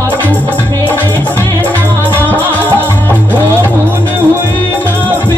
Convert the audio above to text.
तू मेरे से नाराज। ओ भूल हुई माफी।